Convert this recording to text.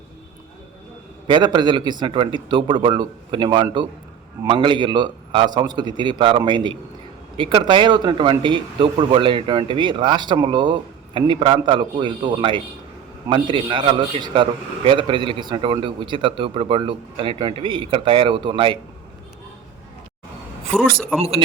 పేద ప్రజలకు ఇస్తున్నటువంటి తోపుడు బళ్ళు పుణ్యమా అంటూ మంగళగిరిలో ఆ సంస్కృతి తిరిగి ప్రారంభమైంది. ఇక్కడ తయారవుతున్నటువంటి తోపుడు బళ్ళు అనేటువంటివి రాష్ట్రంలో అన్ని ప్రాంతాలకు వెళ్తూ ఉన్నాయి. మంత్రి నారా లోకేష్ గారు పేద ప్రజలకు ఇస్తున్నటువంటి ఉచిత తోపుడు బళ్ళు అనేటువంటివి ఇక్కడ తయారవుతున్నాయి. ఫ్రూట్స్ అమ్ముకునే.